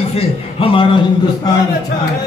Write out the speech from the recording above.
से हमारा हिंदुस्तान अच्छा है।